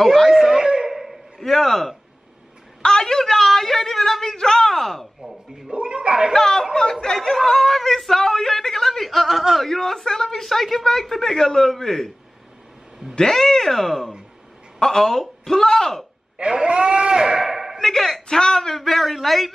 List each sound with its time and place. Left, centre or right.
0.3 s a sound: centre
0.6 s wail: right
1.4 s speech: centre
2.8 s speech: left; by 4.2 s centre
4.2 s speech: centre
5.7 s speech: right
6.3 s speech: centre
7.3 s a man's voice: centre
13.1 s speech: centre
14.8 s speech: centre
16.3 s speech: right; by 17.7 s centre
17.7 s speech: centre
18.3 s speech: left
18.8 s a man's voice: centre